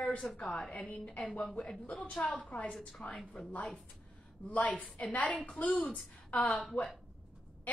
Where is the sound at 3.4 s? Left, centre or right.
Centre.